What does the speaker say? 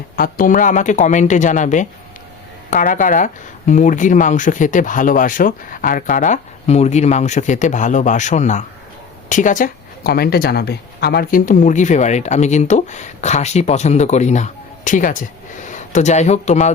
আর তোমরা আমাকে কমেন্টে জানাবে কারা কারা মুরগির মাংস খেতে ভালোবাসো আর কারা মুরগির মাংস খেতে ভালোবাসো না, ঠিক আছে? কমেন্টে জানাবে। আমার কিন্তু মুরগি ফেভারিট, আমি কিন্তু খাসি পছন্দ করি না, ঠিক আছে? তো যাই হোক, তোমার।